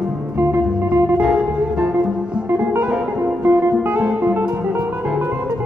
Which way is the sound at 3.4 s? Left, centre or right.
Right.